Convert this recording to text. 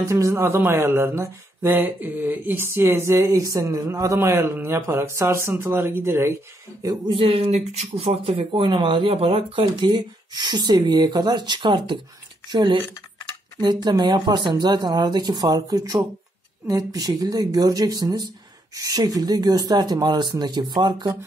Lentimizin adım ayarlarını ve X, Y, Z eksenlerinin adım ayarlarını yaparak, sarsıntıları giderek, üzerinde küçük ufak tefek oynamalar yaparak kaliteyi şu seviyeye kadar çıkarttık. Şöyle netleme yaparsam zaten aradaki farkı çok net bir şekilde göreceksiniz. Şu şekilde gösterdim arasındaki farkı.